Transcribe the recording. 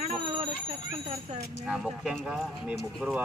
ముఖ్యంగా మీ ముగ్గురు.